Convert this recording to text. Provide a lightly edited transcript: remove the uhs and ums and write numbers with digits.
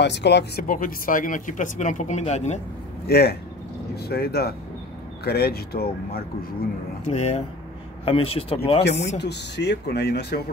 Você coloca esse pouco de esfagno aqui para segurar um pouco a umidade, né? É, isso aí dá crédito ao Marco Júnior, né? É. A Mecistoglossa. Porque é muito seco, né? E nós temos um